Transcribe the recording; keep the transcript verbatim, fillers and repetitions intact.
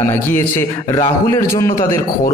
জানা গিয়েছে, রাহুলের জন্য তাদের খরচ।